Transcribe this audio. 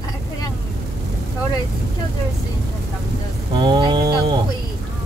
그냥 저를 지켜줄 수 있는 남자. 아니, 그러니까 꼭 이.